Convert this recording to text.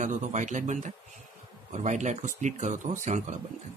दो तो white light बनता है और व्हाइट लाइट को स्प्लिट करो तो 7 कलर बनता है।